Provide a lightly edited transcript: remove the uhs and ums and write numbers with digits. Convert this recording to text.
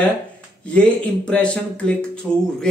ये impression click through.